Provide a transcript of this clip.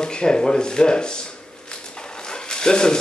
Okay, what is this? This is